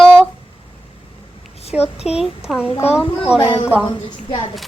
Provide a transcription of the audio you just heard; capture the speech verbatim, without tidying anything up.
쇼티, 단검, 어뢰광. 먼저 죽여야 돼.